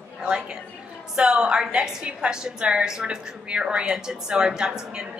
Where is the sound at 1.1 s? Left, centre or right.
Centre.